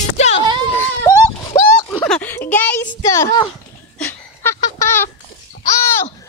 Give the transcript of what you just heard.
Gangsta. Oh.